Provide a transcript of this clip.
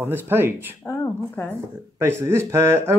On this page. Oh, okay. Basically, this pair